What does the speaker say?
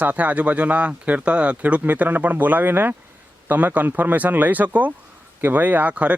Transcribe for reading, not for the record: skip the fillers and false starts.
સાથે આજુબાજુના ખેડૂત મિત્રને પણ બોલાવીને તમે કન્ફર્મેશન લઈ શકો કે ભાઈ, આ ખરેખર.